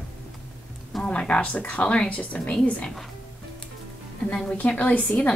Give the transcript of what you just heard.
Oh my gosh, the coloring is just amazing. And then we can't really see them.